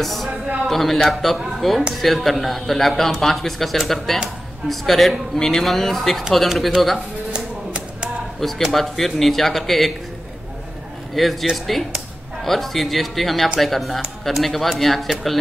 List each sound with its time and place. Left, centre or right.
0.0 s speech: centre
7.3 s a sound: centre
8.4 s speech: centre
11.2 s speech: centre